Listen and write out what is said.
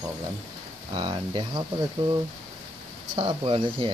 Problem. And they have a little tab on it here.